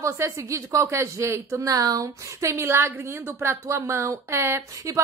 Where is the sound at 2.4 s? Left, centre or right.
Right.